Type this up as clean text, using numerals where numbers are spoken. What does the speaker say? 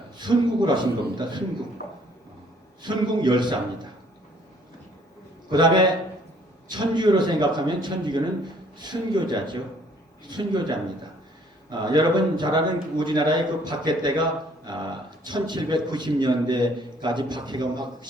순국을 하신 겁니다. 순국. 순국 열사입니다. 그 다음에 천주교로 생각하면 천주교는 순교자죠. 순교자입니다. 여러분 잘 아는 우리나라의 그 박해 때가 1790년대까지 박해가 막